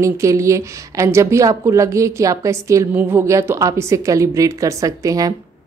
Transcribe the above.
के लिए। एंड जब भी आपको लगे कि आपका स्केल मूव हो गया तो आप इसे कैलिब्रेट कर सकते हैं।